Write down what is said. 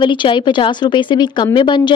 वाली चाय 50 रुपए से भी कम में बन जाए।